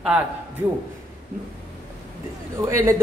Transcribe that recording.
Ah, viu? Ele.